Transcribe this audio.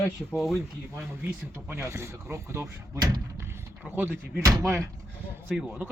Ще половинки маємо 8, то понятно, яка коробка довше буде проходити і більше має це його. Ну,